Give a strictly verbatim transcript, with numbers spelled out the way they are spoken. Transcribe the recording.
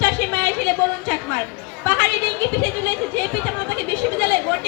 চাষি মায়ের ছেলে বরুণ চাকমার। পাহাড়ি ডিঙ্গি পিঠে তুলেছে যে পিতা মাতাকে বিশ্ববিদ্যালয়ে গণ্ডি।